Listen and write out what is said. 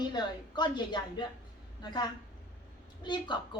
นี้เลย ก้อนใหญ่ ๆ ด้วยนะคะ รีบกอบโก